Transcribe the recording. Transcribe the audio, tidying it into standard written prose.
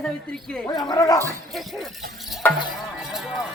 வைத்திருக்கிறேன். போய் அமரடா.